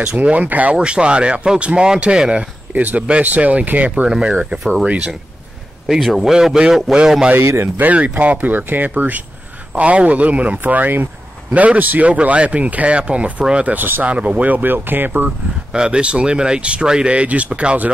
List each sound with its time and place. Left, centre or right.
0.0 s speech: centre
2.7 s speech: right
5.9 s speech: centre
6.3 s speech: centre
7.3 s speech: right
7.7 s speech: right
13.7 s speech: right
14.0 s speech: right
15.7 s speech: centre